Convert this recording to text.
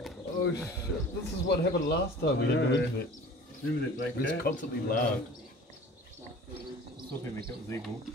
Oh shit, this is what happened last time we had no internet. Remember that black We just cat? constantly laughed. I still think that cat was evil.